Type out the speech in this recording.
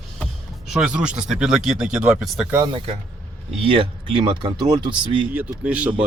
Що із зручностей: підлокітники, два підстаканника. Є клімат-контроль тут свій, є тут нижча.